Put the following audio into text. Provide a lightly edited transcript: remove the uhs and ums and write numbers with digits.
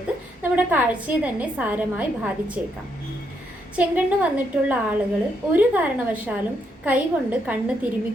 നമ്മുടെ കാഴ്ചയെ തന്നെ സാരമായി ബാധിച്ചേക്കാം. ചെങ്കണ്ണ് വന്നിട്ടുള്ള ആളുകൾ ഒരു കാരണവശാലും കൈകൊണ്ട് കണ്ണ് തിരുമ്മി.